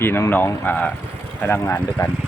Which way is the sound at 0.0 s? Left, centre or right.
Left.